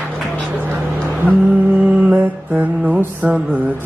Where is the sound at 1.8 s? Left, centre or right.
Centre.